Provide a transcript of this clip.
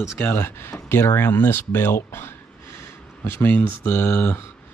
It's got to get around this belt, which means the